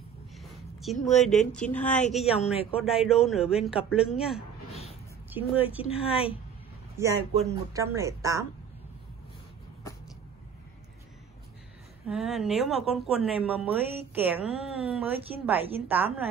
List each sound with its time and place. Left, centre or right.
0.4 s a woman's voice: centre
2.2 s speech: centre
2.7 s speech: centre
5.9 s speech: centre
7.0 s a woman's voice: centre
12.1 s speech: centre